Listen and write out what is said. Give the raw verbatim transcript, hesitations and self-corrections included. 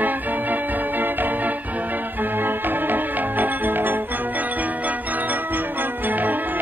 (no speech)